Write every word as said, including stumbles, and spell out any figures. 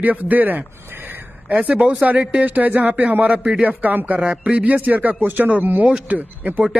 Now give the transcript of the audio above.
दे रहे हैं। ऐसे बहुत सारे टेस्ट है जहां पे हमारा P D F काम कर रहा है। प्रीवियस ईयर का क्वेश्चन और मोस्ट इंपोर्टेंट।